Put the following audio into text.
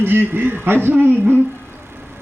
Acïn.